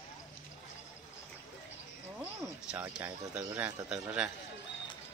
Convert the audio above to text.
Sợ chạy từ từ nó ra, từ từ nó ra.